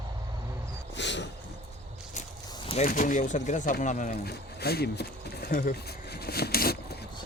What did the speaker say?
बैल पडून या उसात गेला सापडणार नाही मग. नाही की?